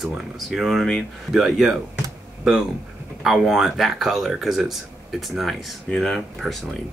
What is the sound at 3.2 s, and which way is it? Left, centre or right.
Speech, centre.